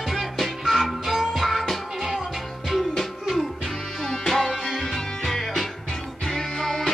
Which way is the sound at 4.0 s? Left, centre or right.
Centre.